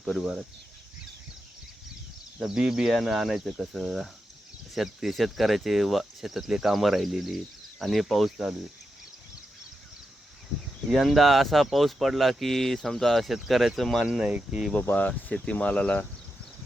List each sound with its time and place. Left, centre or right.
0.0 s speech: centre
2.4 s speech: centre
2.9 s speech: centre
10.9 s speech: centre
14.3 s speech: centre
14.9 s speech: left